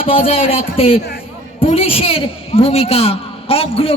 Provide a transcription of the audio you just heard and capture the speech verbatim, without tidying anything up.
বজায় রাখতে পুলিশের ভূমিকা অগ্র।